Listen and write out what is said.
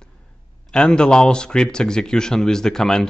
And allow script execution with the command.